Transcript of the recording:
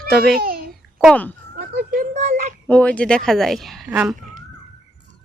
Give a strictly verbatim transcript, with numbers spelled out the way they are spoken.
তবে কম। ওই যে দেখা যায় আম।